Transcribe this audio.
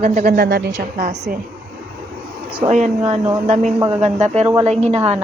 Ganda-ganda na rin siyang klase. So, ayan nga, no, ang daming magaganda pero wala yung hinahanap.